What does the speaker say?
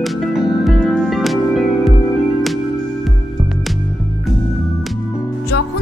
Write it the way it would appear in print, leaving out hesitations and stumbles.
যখন